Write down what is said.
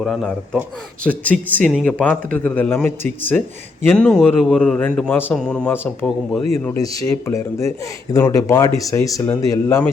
அர்த்தம். So six நீங்கள் பார்த்துட்டு இருக்கிறது எல்லாமே சிக்ஸு. இன்னும் ஒரு 2 மாதம் 3 மாதம் போகும்போது இதனுடைய ஷேப்லேருந்து இதனுடைய பாடி சைஸ்லேருந்து எல்லாமே.